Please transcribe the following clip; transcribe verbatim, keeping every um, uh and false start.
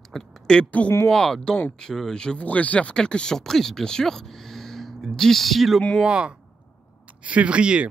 Et pour moi, donc, je vous réserve quelques surprises, bien sûr. D'ici le mois février.